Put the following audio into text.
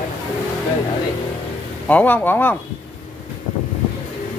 Ổn không? Ổn không?